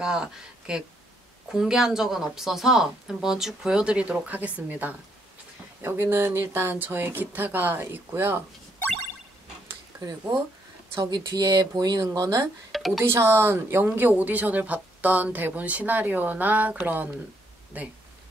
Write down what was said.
이렇게 공개한 적은 없어서 한번 쭉 보여드리도록 하겠습니다. 여기는 일단 저의 기타가 있고요. 그리고 저기 뒤에 보이는 거는 연기 오디션을 봤던 대본 시나리오나 그런, 네.